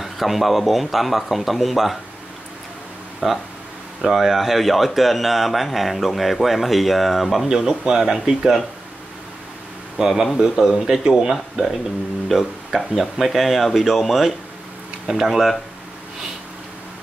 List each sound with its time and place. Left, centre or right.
0.0 s speech: centre
3.2 s speech: centre
7.4 s speech: centre
9.9 s speech: centre